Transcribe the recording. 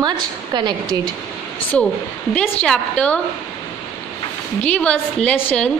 Much connected. So this chapter give us lesson.